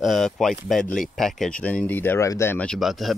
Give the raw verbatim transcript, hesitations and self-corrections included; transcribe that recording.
Uh, quite badly packaged and indeed arrived damaged, but uh,